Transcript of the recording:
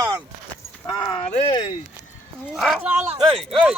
আরে এই এই।